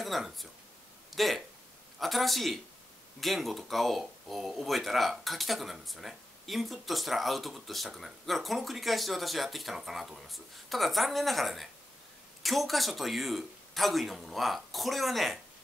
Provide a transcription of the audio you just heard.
くなるんですよ。で、新しい言語とかを覚えたら書きたくなるんですよね。インプットしたらアウトプットしたくなる。だからこの繰り返しで私はやってきたのかなと思います。ただ残念ながらね、教科書という類のものは、これはね、